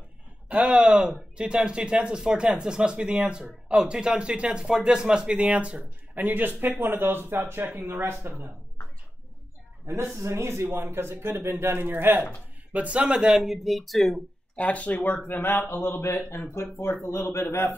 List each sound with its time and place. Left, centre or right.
0.5 s speech: right
6.2 s speech: right
10.1 s speech: right
12.7 s speech: right
13.4 s speech: centre
14.5 s speech: left
17.0 s a man's voice: left
17.5 s speech: left